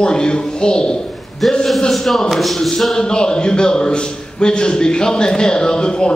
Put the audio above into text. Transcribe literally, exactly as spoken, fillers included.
You whole. This is the stone which was set not of you builders, which has become the head of the corner.